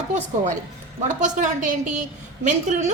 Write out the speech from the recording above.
పోసుకోవాలి. వడపోసుకోవడం అంటే ఏంటి? మెంతులను.